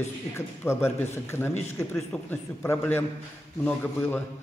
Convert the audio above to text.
По борьбе с экономической преступностью проблем много было.